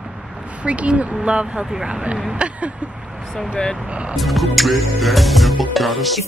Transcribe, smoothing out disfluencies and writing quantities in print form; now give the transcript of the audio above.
Freaking love Healthy Rabbit. So good. You could bet that, never gotta.